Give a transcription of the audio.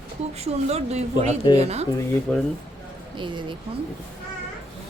খুব সুন্দর, 2 ভরি 2 আনা। ইয়ে করেন। এই যে দেখুন।